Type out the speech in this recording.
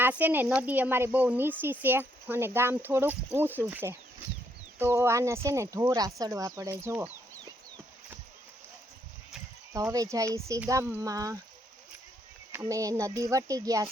આ છે ને નદી અમારે બહુ નીચી છે અને ગામ થોડુંક ઊંચું છે, તો આને છે ને ઢોરા ચડવા પડે. જુઓ, તો હવે જઈએ છીએ ગામમાં. અમે નદી વટી ગયા.